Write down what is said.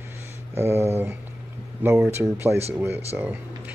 lower to replace it with. So.